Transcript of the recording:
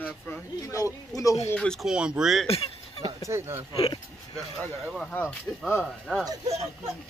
From you know who know who want his cornbread? Not take nothing from. I got it in my house. It's mine now.